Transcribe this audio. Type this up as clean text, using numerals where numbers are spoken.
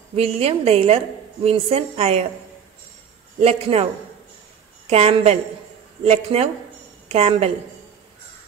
William Taylor Vincent Eyre. Lucknow Campbell. Lucknow Campbell.